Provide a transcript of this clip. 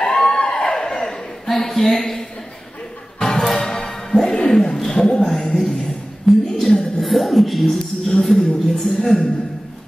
Thank you. When you rent or buy a video, you need to know that the film you choose is suitable for the audience at home.